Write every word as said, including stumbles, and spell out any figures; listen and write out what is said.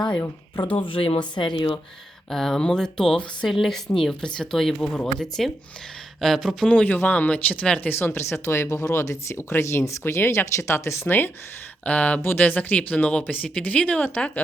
Вітаю! Продовжуємо серію молитов сильних снів Пресвятої Богородиці. Пропоную вам четвертий сон Пресвятої Богородиці української. Як читати сни, буде закріплено в описі під відео. Так?